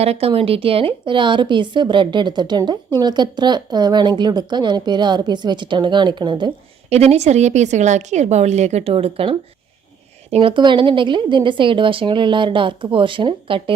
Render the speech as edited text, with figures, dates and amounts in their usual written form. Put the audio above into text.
തയ്യാറാക്കാൻ വേണ്ടിയിട്ട് ഞാൻ ഒരു 6 പീസ് ബ്രെഡ് എടുത്തിട്ടുണ്ട്. നിങ്ങൾക്ക് എത്ര വേണമെങ്കിലും എടുക്കാം. ഞാനിപ്പോൾ ഒരു 6 പീസ് വെച്ചിട്ടാണ് കാണിക്കുന്നത്. ഇതിന് ചെറിയ പീസുകളാക്കി ഒരു ബൗളിലേക്ക് ഇട്ട് കൊടുക്കണം. നിങ്ങൾക്ക് വേണമെന്നുണ്ടെങ്കിൽ ഇതിന്റെ സൈഡ് വശങ്ങളുള്ള ഒരു dark portion cut.